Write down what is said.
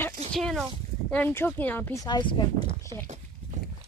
Channel, and I'm choking on a piece of ice cream. Shit.